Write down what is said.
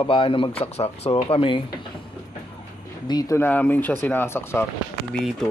Paano magsaksak. So kami, dito namin siya sinasaksak dito.